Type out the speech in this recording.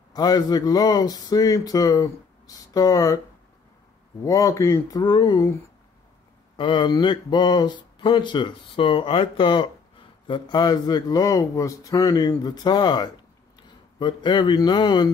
Isaac Lowe seemed to start walking through Nick Ball's punches. So I thought that Isaac Lowe was turning the tide. But every now and